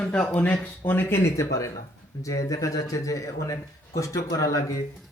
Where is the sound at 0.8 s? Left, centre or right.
Left.